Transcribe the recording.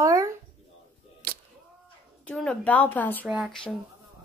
Doing a Battle Pass reaction.